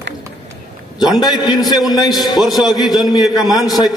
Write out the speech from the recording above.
झण्डै 319 वर्ष अघि जन्मिएका महान साहित्य।